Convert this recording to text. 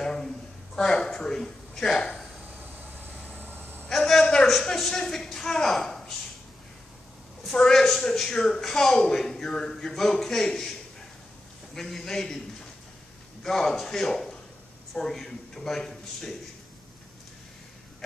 Down in Crabtree Chapel. And then there are specific times. For instance, your calling, your vocation, when you needed God's help for you to make a decision.